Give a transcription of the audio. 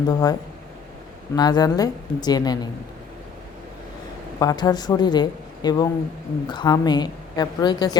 হয়? না জানলে জেনে নিন। পাঁঠার শরীরে এবং ঘামে ক্যাপ্রোইক অ্যাসিড।